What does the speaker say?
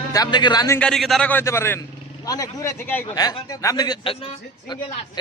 তা আপনি কি রানিং গাড়িকে দাঁড়া করাইতে পারেন? অনেক দূরে থেকে আই। হ্যাঁ, না আপনি কি সিঙ্গেল।